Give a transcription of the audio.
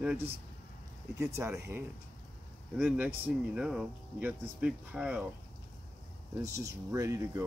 You know, it gets out of hand. And then next thing you know, you got this big pile and it's just ready to go.